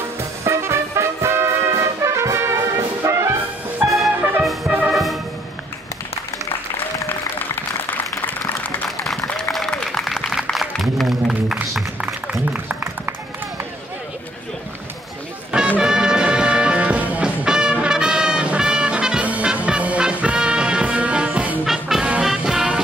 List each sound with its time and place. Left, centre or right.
0.5 s music: right
3.8 s music: right
7.1 s applause: left
8.8 s a sound: centre
9.4 s applause: centre
10.5 s music: centre
12.4 s music: right
15.8 s music: centre
21.6 s music: centre